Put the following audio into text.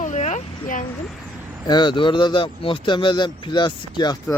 Oluyor yangın. Evet, orada da muhtemelen plastik yaktılar.